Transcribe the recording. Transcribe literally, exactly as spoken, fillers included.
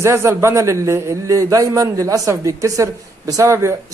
إزازة ال panel اللي, اللي دايما للأسف بيتكسر بسبب.